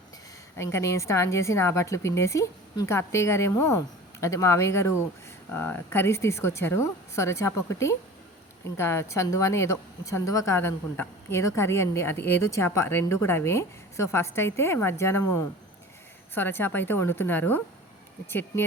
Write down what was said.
ఇంకా నేను స్నానం చేసి నా బట్టలు పిండేసి, ఇంకా అత్తయ్య గారేమో అదే మావయ్య గారు కర్రీస్ తీసుకొచ్చారు. సొరచేప ఒకటి, ఇంకా చందువనే ఏదో, చందువ కాదనుకుంటా, ఏదో కర్రీ అండి అది, ఏదో చేప, రెండు కూడా అవే. సో ఫస్ట్ అయితే మధ్యాహ్నము సొరచేప అయితే వండుతున్నారు. చట్నీ.